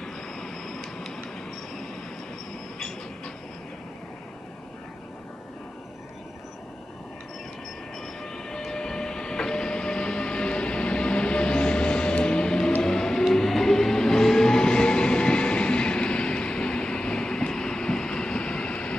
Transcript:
(no speech)